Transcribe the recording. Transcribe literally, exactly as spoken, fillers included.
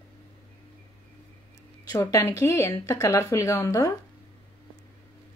చూడటానికి ఎంత కలర్ఫుల్గా ఉందో.